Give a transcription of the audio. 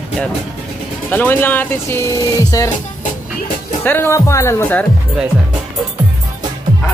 Yan. Tanungin lang natin si Sir. Sir, ano nga pangalan mo, sir? Ito, sir.